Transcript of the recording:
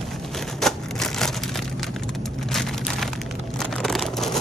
(no speech)